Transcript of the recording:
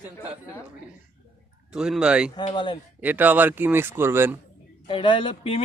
তুহিন ভাই, হ্যাঁ বলেন। এটা আবার কি মিক্স করবেন? এটা হলো।